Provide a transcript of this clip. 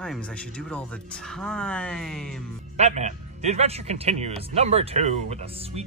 I should do it all the time. Batman, The Adventure Continues, number 2, with a sweet